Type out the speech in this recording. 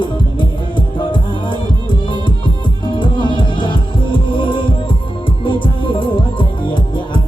แต่แม่เท่านั้น นอกไปจากนี้ ไม่ใช่หัวใจเหยียดหยาม